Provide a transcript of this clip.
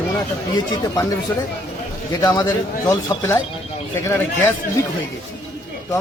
একটা পিএইচইতে পাণ্ডবেশ্বরে যেটা আমাদের জল সাপ্লাই, সেখানে একটা গ্যাস লিক হয়ে গেছে। তো।